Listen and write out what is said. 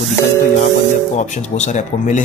दिखा देता हूँ, यहाँ पर भी आपको ऑप्शंस बहुत सारे आपको मिले।